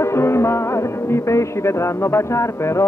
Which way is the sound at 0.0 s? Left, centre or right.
Left.